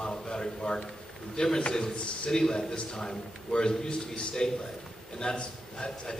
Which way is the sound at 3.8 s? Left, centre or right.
Left.